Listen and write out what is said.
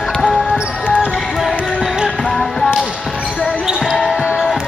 I wanna celebrate and live my life, saying, hey.